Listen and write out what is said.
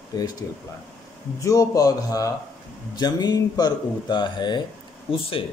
Terrestrial plant. जो पौधा जमीन पर उगता है उसे।